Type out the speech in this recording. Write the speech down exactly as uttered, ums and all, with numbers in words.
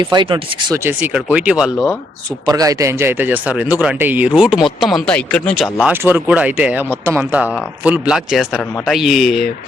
Five twenty six వచ్చేసి ఇక్కడ Kuwaiti వాళ్ళు సూపర్ గా అయితే ఎంజాయ్ అయితే చేస్తారు. ఎందుకు అంటే ఈ రూట్ మొత్తం అంతా ఇక్కడ నుంచి లాస్ట్ వరకు కూడా అయితే మొత్తం అంతా ఫుల్ బ్లాక్ చేస్తారనమాట. ఈ.